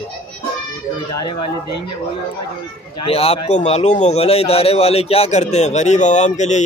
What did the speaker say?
जो इदारे वाले देंगे वही होगा जो आपको मालूम होगा ना इदारे वाले क्या करते हैं गरीब आवाम के लिए।